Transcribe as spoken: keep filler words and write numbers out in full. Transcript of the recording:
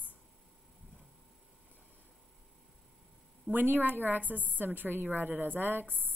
When you write your axis of symmetry, you write it as x.